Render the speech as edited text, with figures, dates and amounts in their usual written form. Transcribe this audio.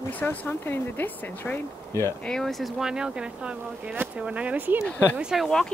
We saw something in the distance, right? Yeah. And it was this one elk, and I thought, well, okay, that's it. We're not gonna see anything. We started walking.